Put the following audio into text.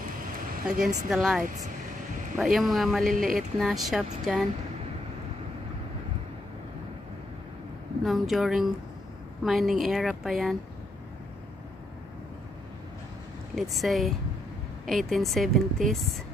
Against the lights. But yung mga maliliit na shop dyan, nung during mining era pa yan. Let's say 1870s.